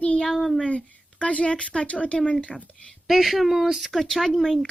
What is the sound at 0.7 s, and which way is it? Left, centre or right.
Speech, left.